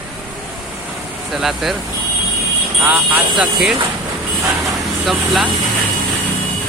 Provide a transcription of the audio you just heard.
चला तर, हा आजचा खेळ संपला.